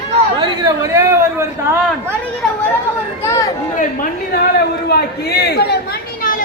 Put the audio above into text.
வருகிற ஒரே ஒருவர் தான். வருகிற ஒருவர் தான். உங்களை மண்ணினால உருவாக்கி. உங்களை மண்ணினாலே.